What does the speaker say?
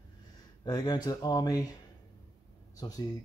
Going to the army, so obviously.